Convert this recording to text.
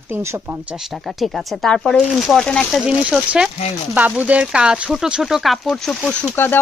350 টাকা, ঠিক আছে। তারপরে ইম্পর্টেন্ট একটা জিনিস হচ্ছে বাবুদের ছোট ছোট কাপড় চোপড় শুকা দেওয়ার।